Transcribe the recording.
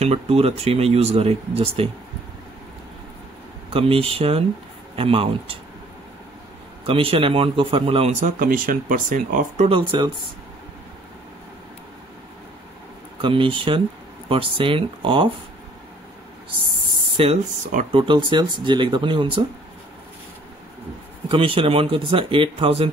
Number 2 र 3 मा use गरे जस्तै। Commission amount, commission एमाउन्टको formula हुन्छ commission percent of total sales, commission percent of sales or total sales जे लेख्दा पनि हुन्छ। कमिसन एमाउन्ट कति छ? 8,000।